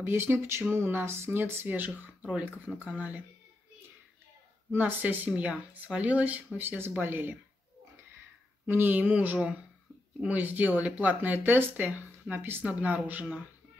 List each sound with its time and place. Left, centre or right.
0.0 s speech: right
2.0 s speech: right
4.7 s speech: right
8.6 s speech: right
8.9 s speech: right